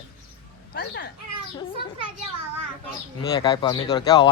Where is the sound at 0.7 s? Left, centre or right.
Left.